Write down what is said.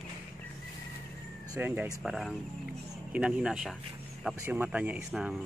So yan guys, parang hinang-hina siya. Tapos yung mata niya is nang